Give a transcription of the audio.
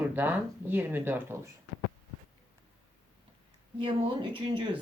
Buradan 24 olur. Yamuğun üçüncü.